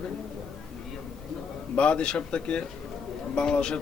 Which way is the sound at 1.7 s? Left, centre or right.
Left.